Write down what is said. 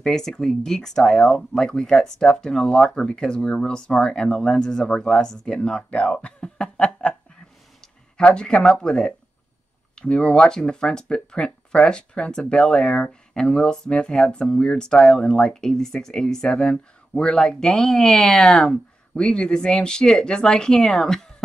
Basically geek style, like we got stuffed in a locker because we were real smart and the lenses of our glasses get knocked out. How'd you come up with it? We were watching the Fresh Prince of Bel-Air, and Will Smith had some weird style in like 86, 87. We're like, damn, we do the same shit just like him.